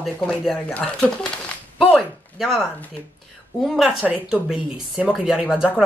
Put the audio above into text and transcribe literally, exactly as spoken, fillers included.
Come idea regalo. Poi andiamo avanti. Un braccialetto bellissimo che vi arriva già con la